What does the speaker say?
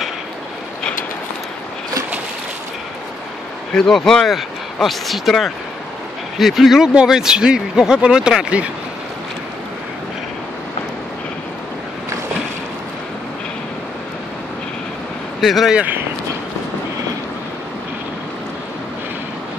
Il doit faire, ah, citron. Il est plus gros que mon 26 livres. Il doit faire pas loin de 30 livres. C'est effrayant.